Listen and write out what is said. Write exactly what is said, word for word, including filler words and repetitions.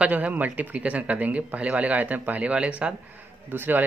जो है मल्टीप्लिकेशन कर देंगे, पहले वाले का आयतन पहले वाले के साथ, दूसरे वाले।